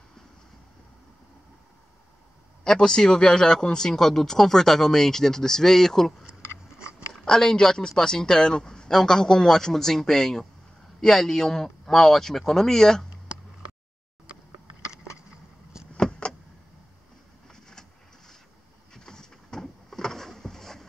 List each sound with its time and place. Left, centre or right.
2.6 s speech: centre
7.2 s speech: centre
16.0 s vehicle: left
17.5 s vehicle: centre
18.9 s a sound: centre